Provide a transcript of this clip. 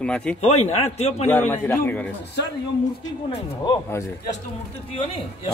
माथि होइन, त्यो पनि होइन। सर यो मूर्तिको नै हो। हजुर, यस्तो मूर्ति थियो नि।